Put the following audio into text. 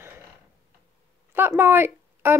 That might